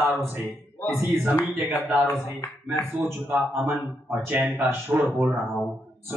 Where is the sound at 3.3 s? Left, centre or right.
Right.